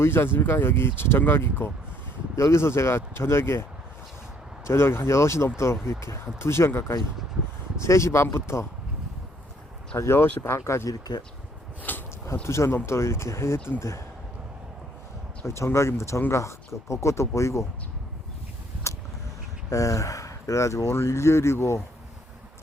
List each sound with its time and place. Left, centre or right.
0.0 s speech: left
9.9 s speech: left
11.8 s a sound: left
12.4 s speech: left
15.4 s speech: left
18.8 s a sound: left
19.7 s speech: left